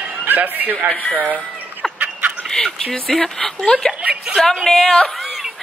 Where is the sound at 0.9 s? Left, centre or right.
Left.